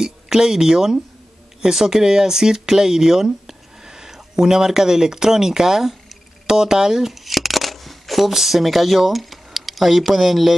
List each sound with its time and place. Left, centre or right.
0.0 s speech: centre